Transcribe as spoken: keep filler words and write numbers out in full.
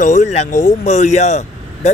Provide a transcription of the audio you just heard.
Tuổi là ngủ mười giờ.